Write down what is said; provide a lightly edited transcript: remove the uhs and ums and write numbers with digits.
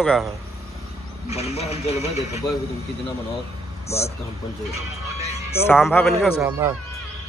का है? बनबा हम चलबा देखबा तुम कितना बनाओ बात का हम पंच। सांभा बनियो सांभा।